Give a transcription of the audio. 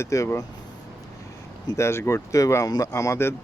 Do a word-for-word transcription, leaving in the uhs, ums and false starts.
হইব, দেশ গড়তে হইব। আমরা আমাদের।